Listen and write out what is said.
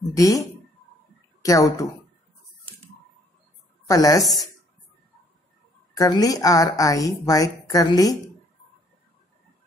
dQ2 plus curly Ri by curly.